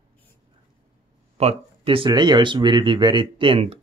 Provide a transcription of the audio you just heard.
But these layers will be very thin.